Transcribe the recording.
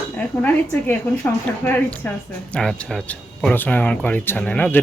এখন আর ইচ্ছা কি, এখন সংসার করার ইচ্ছা আছে। আচ্ছা আচ্ছা, পড়াশোনা এখন করার ইচ্ছা নেই না?